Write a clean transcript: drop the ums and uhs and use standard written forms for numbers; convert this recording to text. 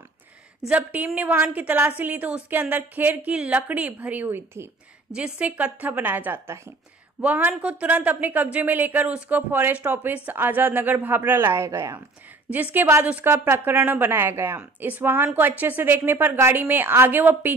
जब टीम ने वाहन की तलाशी ली तो उसके अंदर खेर की लकड़ी भरी हुई थी, जिससे कत्था बनाया जाता है। वाहन को तुरंत अपने कब्जे में लेकर उसको फॉरेस्ट ऑफिस आजाद नगर भाभरा लाया गया, जिसके बाद उसका प्रकरण बनाया गया। इस वाहन को अच्छे से देखने पर गाड़ी में आगे व पीछे।